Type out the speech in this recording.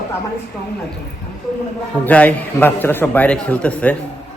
যাই, বাচ্চারা সব বাইরে খেলতেছে।